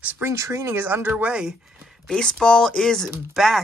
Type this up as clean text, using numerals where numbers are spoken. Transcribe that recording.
Spring training is underway. Baseball is back.